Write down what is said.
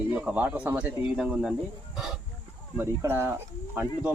ఈ యొక్క వాటర్ సమస్య అయితే ఈ విధంగా ఉందండి. మరి ఇక్కడ అంట్లు.